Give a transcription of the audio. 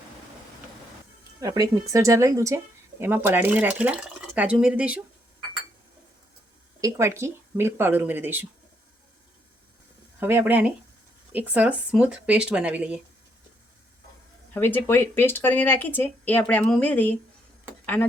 આપણે એક mixer jar લઈ લીધું છે, એમાં પલાળીને રાખેલા કાજુ ઉમેરી દઈશું. એક વાટકી મિલ્ક પાવડર ઉમેરી દઈશું. હવે આપણે આને એક સરસ સ્મૂથ પેસ્ટ બનાવી લઈએ. હવે જે પેસ્ટ કરીને રાખી છે એ આપણે આમાં ઉમેરી દઈએ. આના.